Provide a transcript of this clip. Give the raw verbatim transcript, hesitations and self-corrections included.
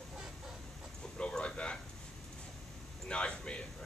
Flip it over like that. And now I can mate it, right?